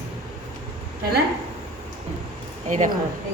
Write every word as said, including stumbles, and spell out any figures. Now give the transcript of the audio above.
তাহলে এই দেখো।